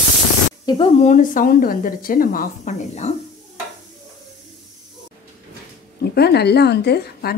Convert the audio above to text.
இப்போ 3 சவுண்டு வந்துருச்சு, நம்ம ஆஃப் பண்ணிடலாம். இப்போ நல்லா வந்து பாருங்க.